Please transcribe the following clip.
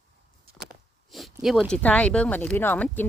ยี่บนสิท้ายเบิ้งบัดนี้พี่น้องมันกิน